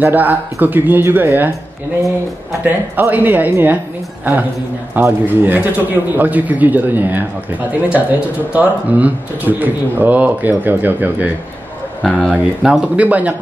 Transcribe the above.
Nggak ada QQ-nya juga ya? Ini ada ya? Oh, ini ya, ini ya. Ini ada QQ-nya. Oh, QQ ya. Ini cucu QQ. Oh, cucu QQ jatuhnya ya. Oke. Berarti ini jatuhnya cucu Thor, cucu QQ. Oh, oke. Nah, lagi. Nah, untuk dia banyak.